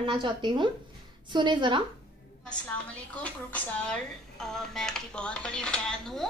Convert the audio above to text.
करना चाहती हूँ, सुने ज़रा। अस्सलाम वालेकुम रुखसार, मैं आपकी बहुत बड़ी फ़ैन हूँ।